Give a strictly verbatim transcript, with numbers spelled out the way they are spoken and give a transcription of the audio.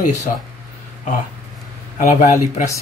Isso, ó. Ó. Ela vai ali pra cima.